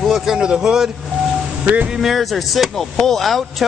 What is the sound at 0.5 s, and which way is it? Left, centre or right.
Speech, centre.